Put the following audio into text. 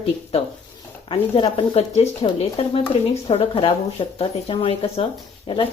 टिकतं. आणि जर आपण कच्चेच ठेवले तर मग प्रीमिक्स थोडं खराब होऊ शकतं. त्याच्यामुळे कसं याला.